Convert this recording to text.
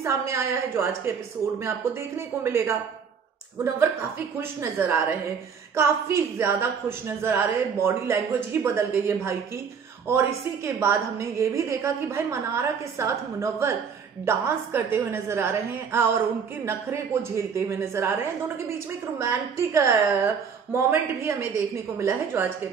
सामने आया है जो आज के एपिसोड में आपको देखने को मिलेगा। मुनव्वर काफी खुश नजर आ रहे हैं, काफी ज्यादा खुश नजर आ रहे हैं, बॉडी लैंग्वेज ही बदल गई है भाई की। और इसी के बाद हमने ये भी देखा कि भाई मनारा के साथ मुनव्वर डांस करते हुए नजर आ रहे हैं और उनके नखरे को झेलते हुए नजर आ रहे हैं। दोनों के बीच में एक रोमांटिक मोमेंट भी हमें देखने को मिला है जो आज के।